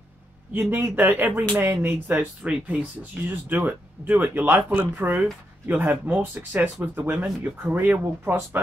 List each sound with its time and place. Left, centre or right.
0.5 s speech: right
2.1 s speech: centre
3.3 s speech: right